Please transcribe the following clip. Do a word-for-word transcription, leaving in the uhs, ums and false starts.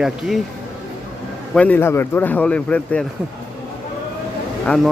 Aquí, bueno, y la verdura solo enfrente era. Ah, no.